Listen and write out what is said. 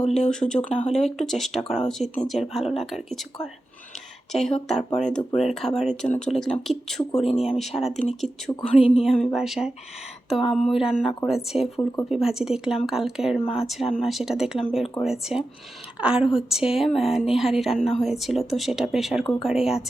হলেও সুযোগ না হলেও একটু চেষ্টা করা উচিত নিজের ভালো লাগার কিছু করার। যাই হোক, তারপরে দুপুরের খাবারের জন্য চলে গেলাম। কিচ্ছু করিনি আমি সারাদিনে, কিচ্ছু করিনি আমি বাসায়। তো আম্মুই রান্না করেছে, ফুলকপি ভাজি দেখলাম, কালকের মাছ রান্না সেটা দেখলাম বের করেছে, আর হচ্ছে নেহারি রান্না হয়েছিল, তো সেটা প্রেশার কুকারেই আছে।